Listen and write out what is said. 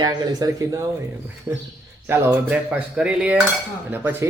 આંગળી સરખી ના હોય એમ. ચાલો, હવે બ્રેકફાસ્ટ કરી લઈએ અને પછી.